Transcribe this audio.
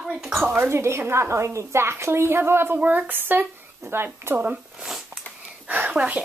Operate the car due to him not knowing exactly how the level works. I told him. Well, here.